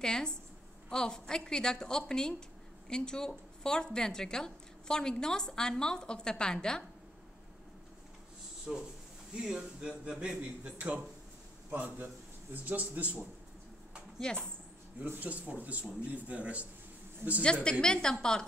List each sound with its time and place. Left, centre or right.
0.0 s a woman's voice: centre
8.7 s speech: centre
11.7 s a man's voice: right
14.2 s a woman's voice: centre
15.0 s speech: right
17.2 s speech: right
17.6 s a woman's voice: centre